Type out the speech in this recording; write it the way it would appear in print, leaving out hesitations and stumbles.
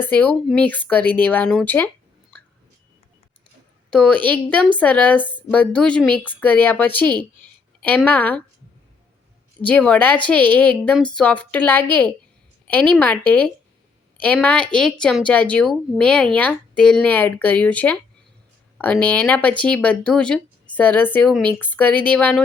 એવું મિક્સ કરી દેવાનું છે. તો એકદમ સરસ બધું જ મિક્સ કર્યા પછી એમાં જે વડા છે એ એકદમ સોફ્ટ લાગે એની માટે એમાં 1 ચમચા જેવું મેં અહીંયા તેલને એડ કર્યું છે અને એના પછી બધું જ સરસ એવું મિક્સ કરી દેવાનું.